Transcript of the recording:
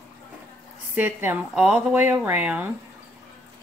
Set them all the way around.